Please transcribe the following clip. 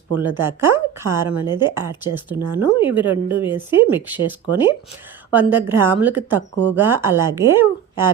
స్పూన్ల దాకా కారం అనేది యాడ్ చేస్తున్నాను. ఇవి రెండు వేసి మిక్స్ చేసుకొని 100 గ్రాములకి తక్కువగా అలాగే